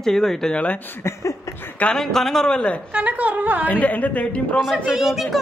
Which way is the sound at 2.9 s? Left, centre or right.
Right.